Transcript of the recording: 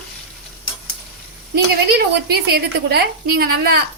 நீங்கள் வெளியில் ஒரு பீஸ் எடுத்து கூட நீங்கள் நல்லா